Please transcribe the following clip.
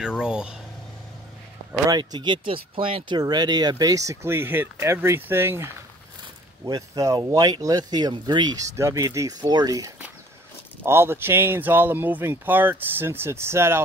To roll. All right, to get this planter ready, I basically hit everything with white lithium grease, WD-40. All the chains, all the moving parts, since it's set.